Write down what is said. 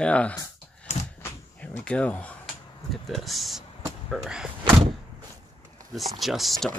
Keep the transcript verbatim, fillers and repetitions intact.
Yeah, here we go. Look at this. This just started.